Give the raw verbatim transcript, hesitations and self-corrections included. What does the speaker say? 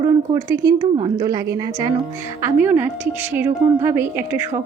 পূরণ করতে কিন্তু মন্দ লাগে না, জানো। আমিও না ঠিক সেরকমভাবেই একটা শখ।